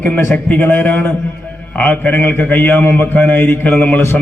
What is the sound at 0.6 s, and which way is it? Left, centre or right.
A man's voice, left.